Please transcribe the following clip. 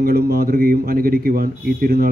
മാതൃകയും അനുകരിക്കുവാൻ ഈ തിരുനാൾ.